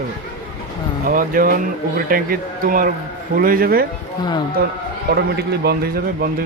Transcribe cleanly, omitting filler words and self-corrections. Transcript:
আবার যখন উপরে ট্যাঙ্কি তোমার ফুল হয়ে যাবে, তখন অটোমেটিকলি বন্ধ হয়ে যাবে। বন্ধ।